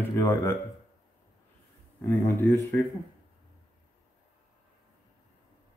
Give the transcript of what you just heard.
To be like that? Any ideas, people?